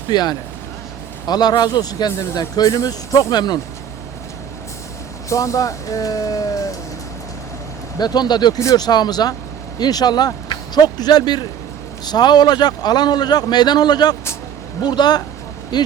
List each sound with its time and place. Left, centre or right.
0.1 s a man's voice: left
3.3 s a man's voice: left
5.3 s a man's voice: left
7.9 s a man's voice: left